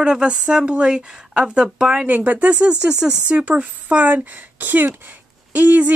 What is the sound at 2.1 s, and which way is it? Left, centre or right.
A woman's voice, right.